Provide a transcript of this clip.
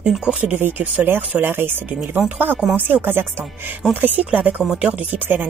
Une course de véhicules solaires Solaris 2023 a commencé au Kazakhstan. Un tricycle avec un moteur de type Sleven.